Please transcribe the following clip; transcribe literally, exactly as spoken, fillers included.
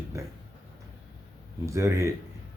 नाही. जर हे.